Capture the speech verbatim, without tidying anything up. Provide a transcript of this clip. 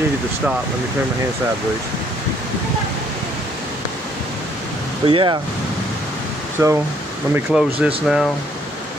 Needed to stop. Let me turn my hand sideways. But yeah, so let me close this now.